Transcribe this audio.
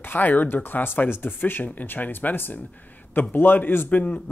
Tired, they're classified as deficient in Chinese medicine. The blood has been